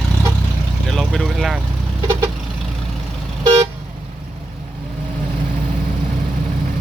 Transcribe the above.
เดี๋ยวลงไปดูข้างล่าง